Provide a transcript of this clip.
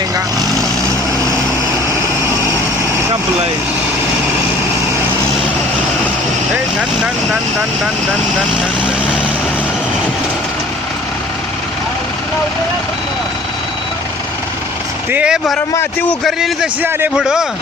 संपलाय. ए, धन धन धन धन धन धन धन धन धन. ते भरमा ती उकरलेली तशी आले पुढं.